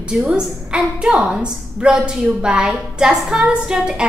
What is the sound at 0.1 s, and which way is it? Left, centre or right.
A woman's voice, centre.